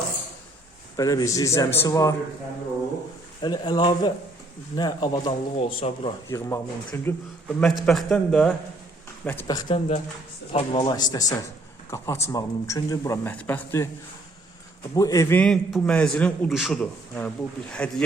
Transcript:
Belə bir zirzəmisi var. Yəni əlavə nə avadanlıq olsa bura yığmaq mümkündür. Və mətbəxdən də podvala istəsəz qapı açmaq mümkündür. Bura mətbəxdir. Bu evin, bu mənzilin uduşudur. Yəni bu bir hədiyyə.